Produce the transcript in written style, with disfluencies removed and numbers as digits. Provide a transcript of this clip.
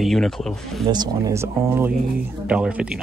Uniqlo. This one is only $1.59.